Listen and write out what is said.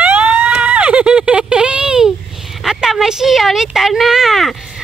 À, ta mà xí ở đi tao nè.